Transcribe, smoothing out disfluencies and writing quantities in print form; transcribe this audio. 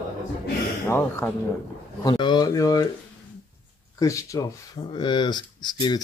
Ja, Ja, nu har Krzysztof skrivit.